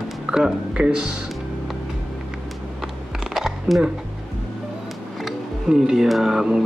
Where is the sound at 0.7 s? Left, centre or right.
Right.